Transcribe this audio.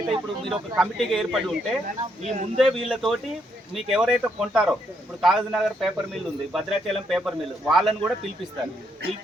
ఇప్పుడు మీరు ఒక కమిటీగా ఏర్పడి ఉంటే ఈ ముందే వీళ్ళతోటి మీకు ఎవరైతే కొంటారో, ఇప్పుడు కాగజ్నగర్ పేపర్ మిల్ ఉంది, భద్రాచలం పేపర్ మిల్, వాళ్ళని కూడా పిలిపిస్తారు.